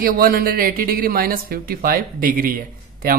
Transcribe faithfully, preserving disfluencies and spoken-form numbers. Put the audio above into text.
ये one hundred eighty degree minus fifty five degree है।